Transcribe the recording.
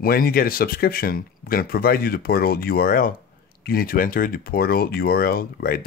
When you get a subscription, we're going to provide you the portal URL. You need to enter the portal URL right